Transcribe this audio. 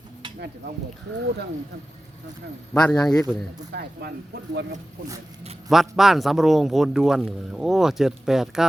งานจะลองบวชผู้ทั้ง บ้านยังอีกบ่เนี่ย คนใต้ บ้านพ้นดวนครับพ้นดวน วัดบ้านสำโรงโพนดวน โอ้ 7 8 9